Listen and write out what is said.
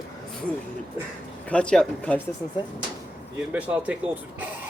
Kaç yap? Kaçtasın sen? 25 6 ekle 30.